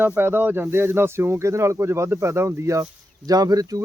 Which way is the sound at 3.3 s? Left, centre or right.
Right.